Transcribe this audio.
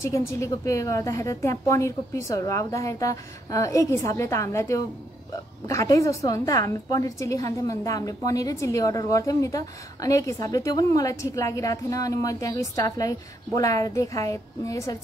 Chicken चिल्लीको pay गर्दाखेरि त्यहाँ पनिरको पिसहरू आउँदाखेरि त एक हिसाबले त हामीलाई त्यो घाटै जस्तो हो नि त। हामी पनिर चिल्ली खान्थ्यौँ भने त हामीले पनिरै चिल्ली अर्डर गर्थ्यौँ नि त। अनि एक हिसाबले त्यो पनि मलाई ठिक लागिरहेको थिएन। अनि मैले त्यहाँको स्टाफलाई बोलाएर देखाएँ, यसरी।